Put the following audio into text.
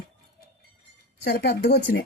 చాలా పెద్దగా వచ్చినాయి.